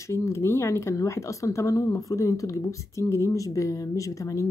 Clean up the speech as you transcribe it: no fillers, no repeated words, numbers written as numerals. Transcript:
جنيه، يعني كان الواحد أصلا ثمنه المفروض ان انتوا تجيبوه ب 60 جنيه مش ب 80.